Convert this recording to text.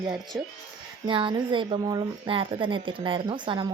വിചാരിച്ചു. ഞാനും സൈബമോളും നേരത്തെ തന്നെ എത്തിയിട്ടുണ്ടായിരുന്നു. സനമോൾ.